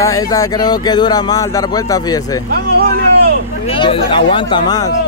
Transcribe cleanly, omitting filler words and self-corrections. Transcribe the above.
Esta creo que dura más al dar vueltas, fíjese. ¡Vamos, Julio! Aguanta más.